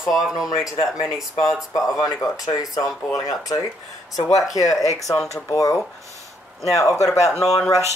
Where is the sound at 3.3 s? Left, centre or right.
Left.